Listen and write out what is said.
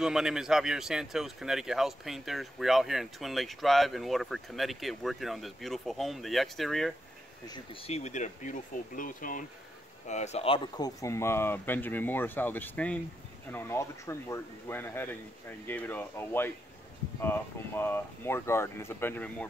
My name is Javier Santos, Connecticut House Painters. We're out here in Twin Lakes Drive in Waterford, Connecticut, working on this beautiful home, the exterior. As you can see, we did a beautiful blue tone. It's an Arborcoat from Benjamin Moore Solid Stain. And on all the trim work, we went ahead and gave it a white from Moorguard, and it's a Benjamin Moore.